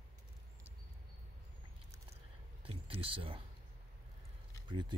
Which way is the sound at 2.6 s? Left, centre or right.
Right.